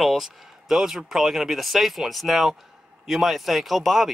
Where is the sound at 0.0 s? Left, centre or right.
Centre.